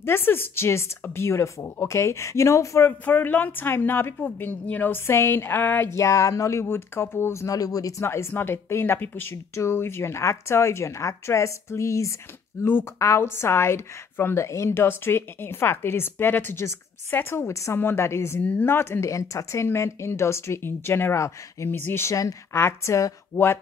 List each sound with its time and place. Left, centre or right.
0.0 s a woman's voice: left
2.9 s speech: left
5.9 s a woman's voice: left
7.4 s speech: left
8.0 s a woman's voice: left
18.4 s a woman's voice: left
22.1 s a woman's voice: left